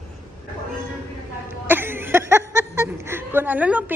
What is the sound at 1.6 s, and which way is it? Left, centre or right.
A woman's voice, centre.